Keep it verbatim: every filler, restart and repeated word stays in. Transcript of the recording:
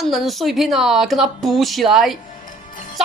能碎片啊，跟他补起来。